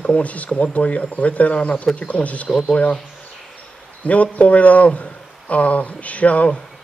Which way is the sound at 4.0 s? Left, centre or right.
Left.